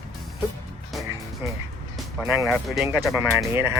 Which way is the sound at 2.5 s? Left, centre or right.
Centre.